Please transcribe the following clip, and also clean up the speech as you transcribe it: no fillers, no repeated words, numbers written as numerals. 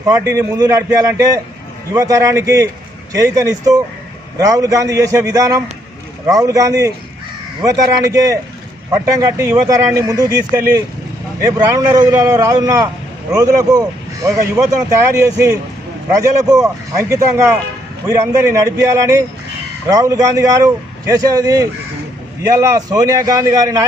పార్టీని ముందు నడిపించాలంటే యువతరానికి చేయూతనిస్తూ రాహుల్ గాంధీ చేసే విధానం, రాహుల్ గాంధీ యువతరానికే పట్టం కట్టి యువతరాన్ని ముందుకు తీసుకెళ్లి రేపు రానున్న రోజులలో రానున్న రోజులకు ఒక యువతను తయారు చేసి ప్రజలకు అంకితంగా వీరందరినీ నడిపించాలని రాహుల్ గాంధీ గారు చేసేది. ఇవాళ సోనియా గాంధీ గారి.